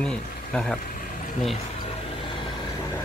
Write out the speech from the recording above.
นี่นะครับ นี่